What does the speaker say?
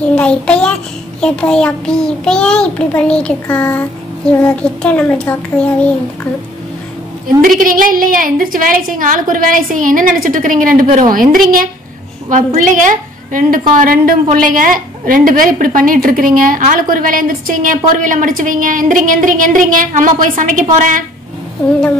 இருந்தா இப்போ ஏன் இப்படி பண்ணிட்டு இருக்கா? இவகிட்ட நம்ம ஜாக்கிரதையாகவே இருந்துக்கணும். எந்திரிக்கிறீங்களா இல்லையா? எந்திரிச்சு வேலை செய்யுங்க. ஆளுக்கு ஒரு வேலை செய்யுங்க. என்ன நினைச்சிட்டு இருக்கிறீங்க ரெண்டு பேரும்? எந்திரிங்க. பிள்ளைங்க ரெண்டும் பிள்ளைங்க ரெண்டு பேரும் இப்படி பண்ணிட்டு இருக்கிறீங்க. ஆளுக்கு ஒரு வேலை எந்திரிச்சிங்க, போர்வையில மடிச்சு வைங்க. எந்திரிங்க எந்திரிங்க எந்திரிங்க. அம்மா போய் சமைக்க போறேன். இந்த.